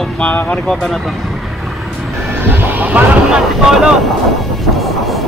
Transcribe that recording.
Makaka-recover na to. Pabala kami ng Antipolo.